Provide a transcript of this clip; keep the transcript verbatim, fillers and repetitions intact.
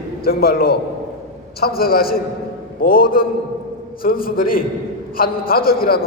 정말로 참석하신 모든 선수들이 한 가족이라는.